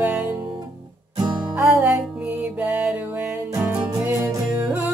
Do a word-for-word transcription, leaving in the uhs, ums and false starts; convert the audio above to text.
When I like me better when I'm with you.